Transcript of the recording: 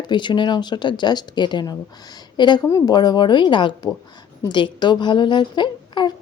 পিছনের অংশটা জাস্ট কেটে নেব। এরকমই বড় বড়ই রাখবো, দেখতেও ভালো লাগবে আর।